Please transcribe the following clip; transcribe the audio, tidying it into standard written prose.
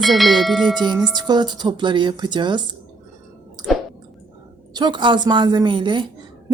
Hazırlayabileceğiniz çikolata topları yapacağız. Çok az malzeme ile.